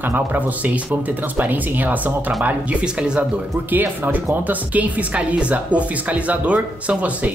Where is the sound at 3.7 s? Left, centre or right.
Right.